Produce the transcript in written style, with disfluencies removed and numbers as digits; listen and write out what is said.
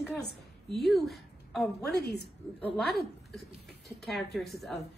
Girls, you are one of these, a lot of characteristics of